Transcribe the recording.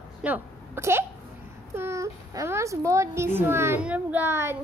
No. Okay? I must bought this one. Nerf gun.